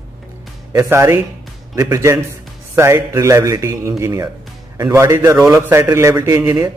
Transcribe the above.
SRE represents Site Reliability Engineer. And what is the role of Site Reliability Engineer?